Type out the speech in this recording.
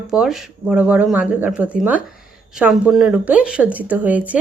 পর বড় বড় মা দুর্গার প্রতিমা সম্পূর্ণরূপে সজ্জিত হয়েছে।